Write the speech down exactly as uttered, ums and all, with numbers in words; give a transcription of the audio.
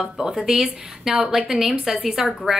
Both of these. Now, like the name says, these are